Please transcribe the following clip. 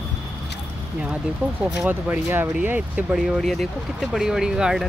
यहाँ देखो बहुत बढ़िया बढ़िया, इतने बढ़िया बढ़िया, देखो कितने बढ़िया बढ़िया गार्डन।